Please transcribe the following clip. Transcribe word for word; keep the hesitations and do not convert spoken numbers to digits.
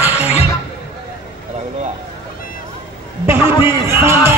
बहुत ही शानदार।